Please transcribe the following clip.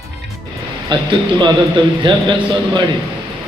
ಅತ್ಯುತ್ತಮವಾದಂಥ ವಿದ್ಯಾಭ್ಯಾಸವನ್ನು ಮಾಡಿ.